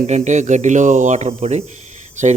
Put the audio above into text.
ఏంటంటే గడ్డిలో వాటర్ పడి సైడ్.